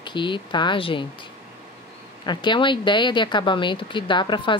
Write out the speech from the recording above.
Aqui, tá, gente? Aqui é uma ideia de acabamento que dá pra fazer.